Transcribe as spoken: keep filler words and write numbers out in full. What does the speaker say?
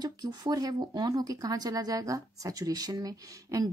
जो Q four है वो ऑन होके कहाँ चला जाएगा, सैचुरेशन में, एंड।